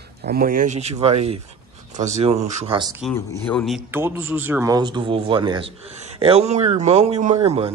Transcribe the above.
Amanhã a gente vai fazer um churrasquinho e reunir todos os irmãos do vovô Anésio. É um irmão e uma irmã.